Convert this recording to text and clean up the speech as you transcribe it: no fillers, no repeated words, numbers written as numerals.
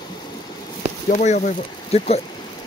やばいやばいやばい。でっかい。